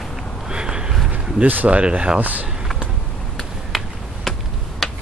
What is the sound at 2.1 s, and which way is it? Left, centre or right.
Speech, right.